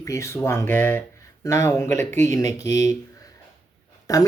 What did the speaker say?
பேசுவாங்க. நான் உங்களுக்கு இன்னைக்கு.